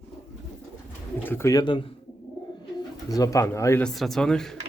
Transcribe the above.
I tylko jeden złapany. A ile straconych?